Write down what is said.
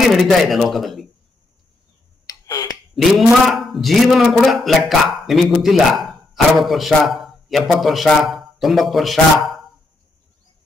ನಡೀತಾ ಇದೆ ಲೋಕದಲ್ಲಿ. ನಿಮ್ಮ ಜೀವನ ಕೂಡ ಲೆಕ್ಕ ನಿಮಗೆ ಗೊತ್ತಿಲ್ಲ. 60 ವರ್ಷ, 70 ವರ್ಷ, 90 ವರ್ಷ.